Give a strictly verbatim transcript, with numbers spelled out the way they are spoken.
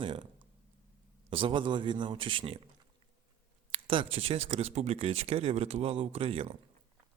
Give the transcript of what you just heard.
Завадила війна у Чечні. Так, Чеченська Республіка Ічкерія врятувала Україну.